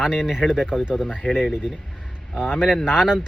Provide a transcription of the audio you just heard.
ನಾನೇನು ಹೇಳಬೇಕಾಗಿತ್ತು ಅದನ್ನು ಹೇಳೇ ಹೇಳಿದ್ದೀನಿ. ಆಮೇಲೆ ನಾನಂತೂ.